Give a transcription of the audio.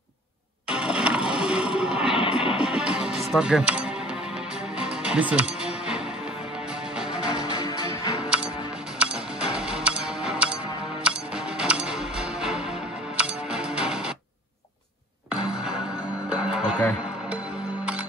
Start game. Mission. Ok.